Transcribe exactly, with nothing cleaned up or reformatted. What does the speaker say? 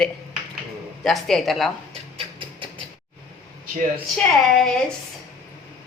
ಜಾಸ್ತಿ ಆಯ್ತಲ್ಲ. Cheers. Chess.